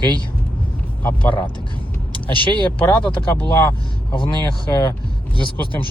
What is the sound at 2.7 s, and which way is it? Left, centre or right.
Speech, centre.